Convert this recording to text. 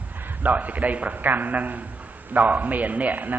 ដកសេចក្តីប្រកាន់នឹង ដកមានអ្នកនឹង។